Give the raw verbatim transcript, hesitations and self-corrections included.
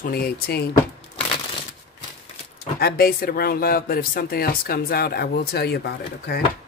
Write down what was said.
twenty eighteen. I base it around love, but if something else comes out, I will tell you about it, okay?